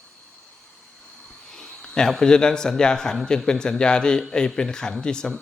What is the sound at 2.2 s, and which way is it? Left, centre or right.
Speech, centre.